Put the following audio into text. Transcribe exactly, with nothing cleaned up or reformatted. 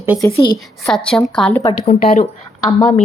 చెప్పేసేసి సత్యం కాళ్ళు పట్టుకుంటారు. అమ్మ.